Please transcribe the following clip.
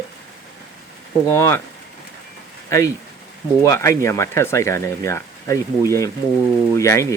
ဟိုကောင်ကအဲ့ဒီမှိုကအဲ့နေရာမှာထပ်စိုက်ထားနေအမျှအဲ့ဒီမှိုရိုင်းတွေ။